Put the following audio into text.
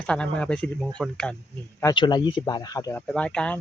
ศาลหลักเมืองเป็นสิริมงคลกันนี่ก็ชุดละ20 บาทนะครับเดี๋ยวเราไปไหว้กัน